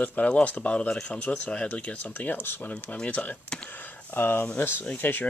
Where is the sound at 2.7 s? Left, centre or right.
Left.